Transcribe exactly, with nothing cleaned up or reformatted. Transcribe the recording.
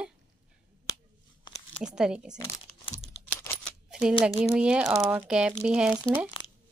इस तरीके से फ्रिल लगी हुई है और कैप भी है इसमें।